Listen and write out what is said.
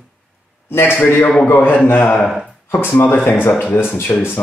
Next video, we'll go ahead and hook some other things up to this and show you some